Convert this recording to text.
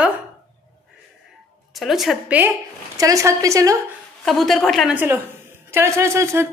चलो छत पे चलो, छत पे चलो, कबूतर को हटाना, चलो चलो चलो चलो छत।